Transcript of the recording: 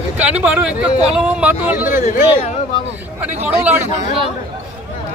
కానీ మనం ఇంకా కులము మతం అని గొడవలు ఆడుకుంటున్నాం.